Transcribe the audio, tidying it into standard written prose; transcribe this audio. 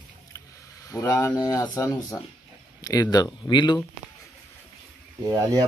పురాణే హసన్ హుసన్. ఇద్దరు. వీళ్ళు? అలియా.